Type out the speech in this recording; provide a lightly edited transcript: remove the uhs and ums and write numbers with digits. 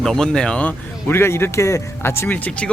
넘었네요. 우리가 이렇게 아침 일찍 찍어.